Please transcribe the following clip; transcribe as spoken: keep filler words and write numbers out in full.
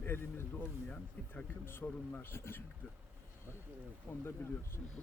Elimizde olmayan bir takım sorunlar çıktı. Onu da biliyorsunuz.